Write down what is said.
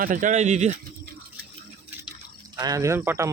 માથે ચડાવી દીધી. અહીંયા ધ્યાન પટા.